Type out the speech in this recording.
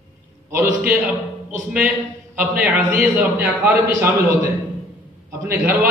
और उसमें अपने अजीज़ और अपने अक़ारिब भी शामिल होते हैं, अपने घर।